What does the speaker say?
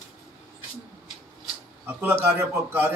హక్కుల కార్య.